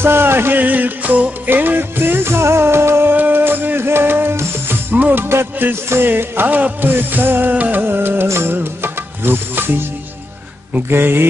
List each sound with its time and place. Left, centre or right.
0.0 s music: right
0.6 s music: right
5.2 s music: right